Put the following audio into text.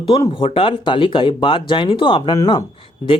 নতুন ভোটার তালিকায় বাদ যায়নি তো আপনার নাম?